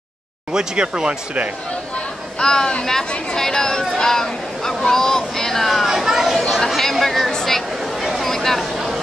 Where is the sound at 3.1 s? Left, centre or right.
Left.